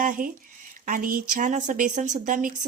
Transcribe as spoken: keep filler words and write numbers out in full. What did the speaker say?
आहे आणि छान असं बेसनसुद्धा मिक्स.